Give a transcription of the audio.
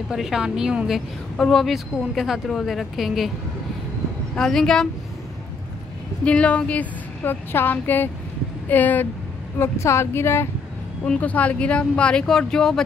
परेशान नहीं होंगे और वो भी सुकून के साथ रोज़े रखेंगे। नाज़रीन कराम, जिन लोगों की इस वक्त शाम के वक्त सालगिरह है उनको सालगिरह मुबारक, और जो।